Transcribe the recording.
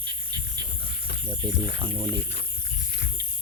เดี๋ยวไปดูฝั่งนู้นอีก